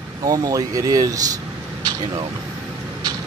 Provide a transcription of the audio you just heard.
Normally it is, you know,